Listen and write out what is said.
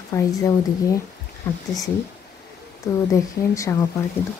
ফাইজা ওদিকে হাঁটতেছি। তো দেখেন সাগর পাড় কিন্তু।